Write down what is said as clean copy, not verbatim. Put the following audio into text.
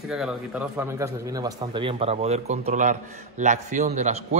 Que a las guitarras flamencas les viene bastante bien para poder controlar la acción de las cuerdas.